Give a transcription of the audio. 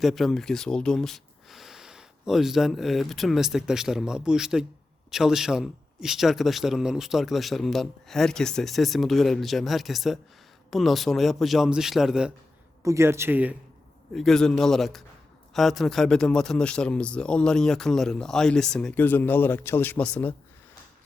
Deprem ülkesi olduğumuz. O yüzden bütün meslektaşlarıma, bu işte çalışan işçi arkadaşlarımdan, usta arkadaşlarımdan herkese, sesimi duyurabileceğim herkese bundan sonra yapacağımız işlerde bu gerçeği göz önüne alarak hayatını kaybeden vatandaşlarımızı, onların yakınlarını, ailesini göz önüne alarak çalışmasını.